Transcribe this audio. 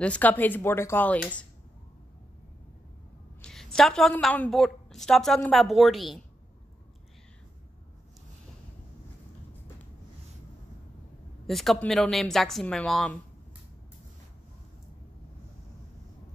This cup hates border collies. Stop talking about Bordy. This cup middle name is actually my mom.